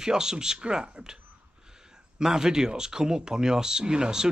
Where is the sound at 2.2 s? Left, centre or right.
Centre.